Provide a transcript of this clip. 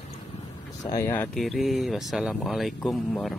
Saya akhiri, wassalamualaikum.